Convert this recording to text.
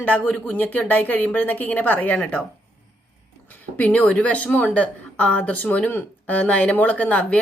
ഉണ്ടാകും ഒരു കുഞ്ഞൊക്കെ ഉണ്ടായി കഴിയുമ്പോഴെന്നൊക്കെ ഇങ്ങനെ പറയാണ് കേട്ടോ. പിന്നെ ഒരു വിഷമമുണ്ട്, ആദർശ് മോനും നയനമോളൊക്കെ നവ്യ.